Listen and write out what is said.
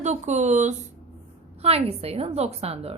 9. Hangi sayının 94?